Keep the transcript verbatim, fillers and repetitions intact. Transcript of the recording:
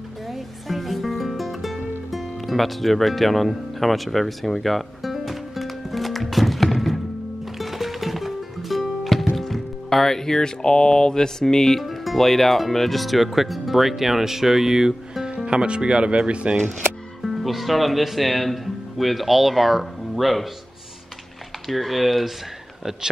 Very exciting. I'm about to do a breakdown on how much of everything we got. All right, here's all this meat laid out. I'm gonna just do a quick breakdown and show you how much we got of everything. We'll start on this end with all of our roasts. Here is a chuck.